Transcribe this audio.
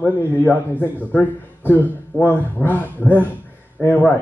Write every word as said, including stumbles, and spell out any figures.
With me, y'all can sing. So three, two, one, rock, left and right.